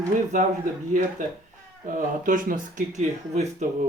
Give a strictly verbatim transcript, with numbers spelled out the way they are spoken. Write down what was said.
Ви завжди б'єте е, точно, скільки виставили.